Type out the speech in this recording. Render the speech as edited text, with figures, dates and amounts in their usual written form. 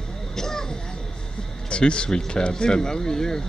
Two sweet cats. They love you.